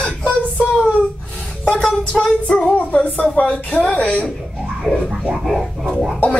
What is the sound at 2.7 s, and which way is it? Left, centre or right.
A woman's voice, left.